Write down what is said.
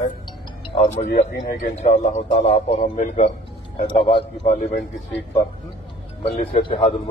और मुझे यकीन है कि इंशाअल्लाह ताला आप और हम मिलकर हैदराबाद की पार्लियामेंट की सीट पर मजलिस इत्तेहादुल।